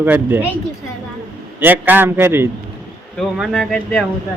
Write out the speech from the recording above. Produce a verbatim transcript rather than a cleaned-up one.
કરી દે. Thank you sir. એક કામ કરી, તું મને કરી દે, હું તને.